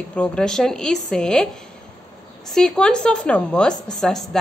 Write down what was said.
Progression is a sequence of numbers such